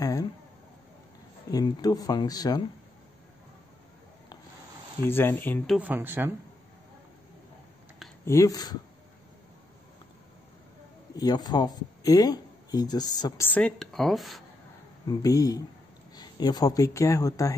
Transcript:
An into function, is an into function if f of A is a subset of B. F of A क्या होता है?